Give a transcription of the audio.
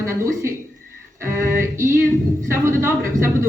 На дусі. І все буде добре, все буде.